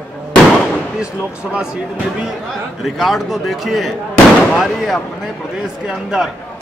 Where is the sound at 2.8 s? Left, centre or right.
Centre.